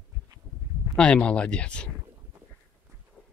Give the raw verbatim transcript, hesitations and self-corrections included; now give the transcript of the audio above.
Ай, молодец.